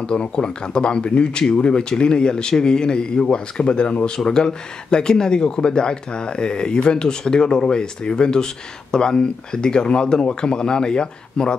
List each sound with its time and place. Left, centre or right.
0.0 s speech: left